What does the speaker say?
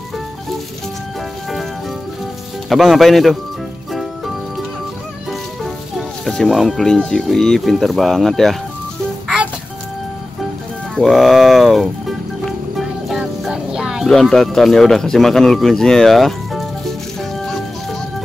Abang ngapain itu? Kasih maam kelinci. Wih, pintar banget ya. Wow. Berantakan ya, udah kasih makan dulu kelincinya ya.